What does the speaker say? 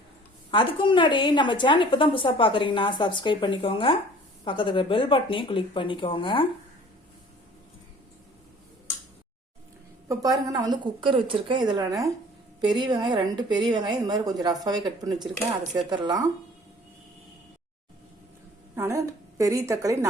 அதுக்கு முன்னாடி நம்ம சேனல் இப்போ தான் புதுசாக பார்க்குறீங்கன்னா சப்ஸ்கிரைப் பண்ணிக்கோங்க. பக்கத்தில் பெல் பட்டனையும் கிளிக் பண்ணிக்கோங்க. இப்போ பாருங்கள், நான் வந்து குக்கர் வச்சுருக்கேன். இதில் நான் பெரிய வெங்காயம், 2 பெரிய வெங்காயம் இது மாதிரி கொஞ்சம் ரஃப்பாகவே கட் பண்ணி வச்சுருக்கேன். அதை சேர்த்துடலாம். நான் பெரிய தக்காளி.